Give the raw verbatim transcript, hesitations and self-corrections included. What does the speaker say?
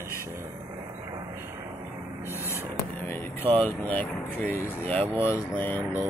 Shit. I mean, the car's been acting crazy. I was laying low.